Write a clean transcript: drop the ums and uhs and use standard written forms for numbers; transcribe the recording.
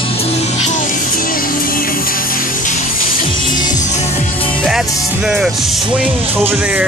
That's the swing over there.